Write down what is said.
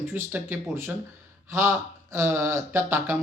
25% portion हा त्या ताकामध्ये.